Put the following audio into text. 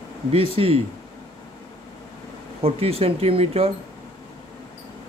BC 40 centimeter.